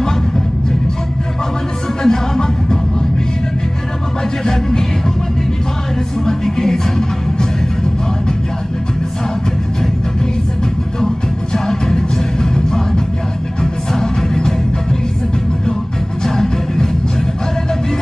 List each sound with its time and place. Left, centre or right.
2.0 s music: centre
4.5 s music: centre
6.2 s music: centre
11.5 s music: centre
16.3 s music: centre